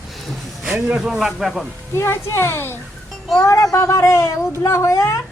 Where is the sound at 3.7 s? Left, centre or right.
Left.